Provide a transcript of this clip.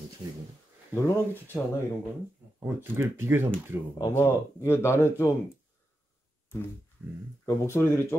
차이가. 널널하게 좋지 않아 이런 거는? 한번 두 개를 비교해서 한번 들어봐봐요. 아마 이거 나는 좀 그러니까 목소리들이.